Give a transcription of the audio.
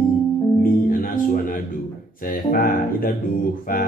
Mi anaa so anaa do. Sɛ ɛyɛ fa a, either do, fa.